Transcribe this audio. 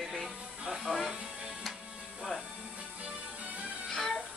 Baby. Uh-oh. What?